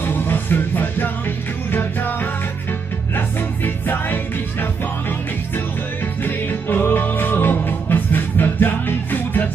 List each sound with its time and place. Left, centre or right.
0.0 s music: left
3.2 s music: left
6.2 s music: left